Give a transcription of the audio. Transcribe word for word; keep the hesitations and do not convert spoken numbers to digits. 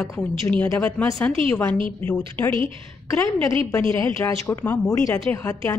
ખૂન. જૂની અદાવતમાં સંત યુવાનની લોથ ઢળી. ક્રાઇમ નગરી બની રહેલ રાજકોટમાં મોડી રાત્રે હત્યા.